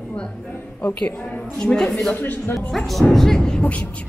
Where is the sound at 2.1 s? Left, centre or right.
Left.